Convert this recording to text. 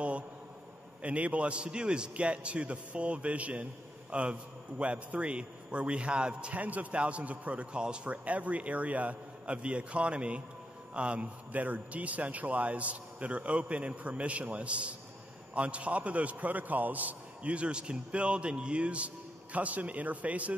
Will enable us to do is get to the full vision of Web3, where we have tens of thousands of protocols for every area of the economy that are decentralized, that are open and permissionless. On top of those protocols, users can build and use custom interfaces.